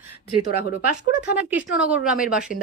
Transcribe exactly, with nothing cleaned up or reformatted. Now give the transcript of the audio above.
ধৃতরা হল পাঁশকুড়া থানার কৃষ্ণনগর গ্রামের বাসিন্দা।